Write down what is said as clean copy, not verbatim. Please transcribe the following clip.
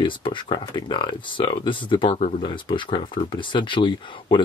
Bushcrafting knives. So this is the Bark River Knives Bushcrafter, but essentially what